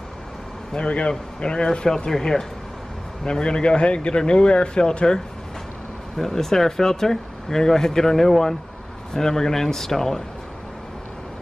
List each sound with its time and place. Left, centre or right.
0.7 s speech: left; by 10.2 s centre